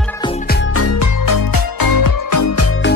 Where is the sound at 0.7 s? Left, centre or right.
Left.